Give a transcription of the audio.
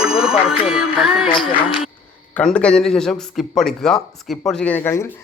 ഇതുപോലെ പരസ്യം വരും. പരസ്യം ക്ലോസ് ചെയ്യണം. കണ്ടു കഴിഞ്ഞതിന് ശേഷം സ്കിപ്പ് അടിക്കുക. സ്കിപ്പ് അടിച്ച് കഴിഞ്ഞിട്ടാണെങ്കിൽ.